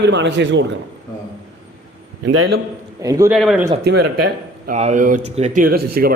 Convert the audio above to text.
ഒരു മാനസിക കൊടുക്കണം. എന്തായാലും എനിക്കൊരു കാര്യം പറയാനുള്ളത്, സത്യം വരട്ടെ, തെറ്റ് ചെയ്താൽ ശിക്ഷിക്കപ്പെടട്ടെ.